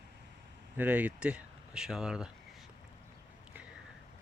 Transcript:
Nereye gitti? Aşağılarda.